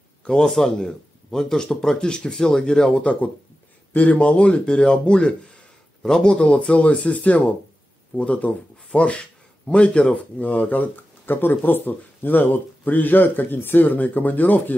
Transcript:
Колоссальные. Но это что практически все лагеря вот так вот перемололи, переобули. Работала целая система вот этого фарш-мейкеров, которые просто, не знаю, вот приезжают какие-нибудь северные командировки.